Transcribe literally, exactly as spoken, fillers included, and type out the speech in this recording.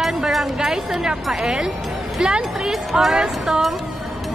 Barangay San Rafael, Plant Trees Forest Tong.